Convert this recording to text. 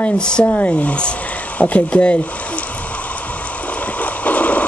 Signs. Okay, good.